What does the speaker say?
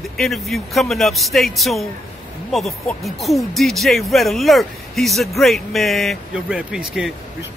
The interview coming up. Stay tuned. Motherfucking cool DJ Red Alert. He's a great man. Yo, Red, peace, kid.